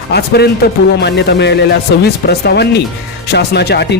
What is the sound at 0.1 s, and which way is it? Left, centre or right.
Speech, left.